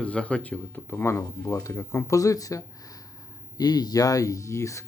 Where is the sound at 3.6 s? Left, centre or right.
Left.